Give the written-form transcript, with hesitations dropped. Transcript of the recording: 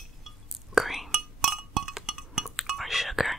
Cream or sugar?